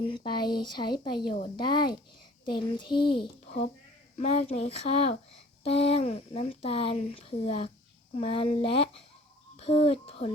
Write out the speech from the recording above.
ไปใช้ประโยชน์ได้เต็มที่ พบมากในข้าว แป้ง น้ำตาล เผือก มัน และ พืชผล